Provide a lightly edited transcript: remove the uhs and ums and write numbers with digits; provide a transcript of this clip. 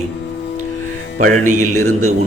பழனியில் இருந்து உன்